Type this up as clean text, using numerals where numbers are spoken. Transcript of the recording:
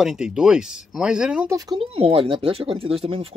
42, mas ele não tá ficando mole, né? Apesar de que a 42 também não ficou.